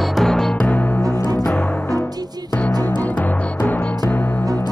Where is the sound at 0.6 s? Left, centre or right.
Left.